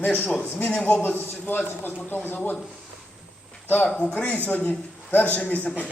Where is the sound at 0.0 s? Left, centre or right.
Left.